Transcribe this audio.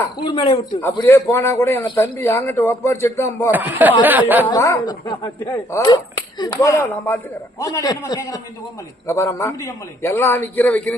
ஊர் மேலே விட்டு. அப்படியே போனா கூட எங்க தம்பி என்கிட்ட ஒப்படைச்சிட்டு தான் போறான். போடா, நான் பாத்துக்கிறேன். கோமாளி என்னமா கேக்குறாங்க இந்த கோமாளி? இங்க பாரம்மா, எல்லாம் விக்கிற விக்கிறேன்.